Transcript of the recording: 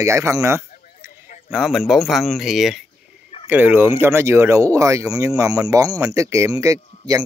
Rải phân nữa. Đó, mình bón phân thì cái liều lượng cho nó vừa đủ thôi, nhưng mà mình bón mình tiết kiệm cái dân.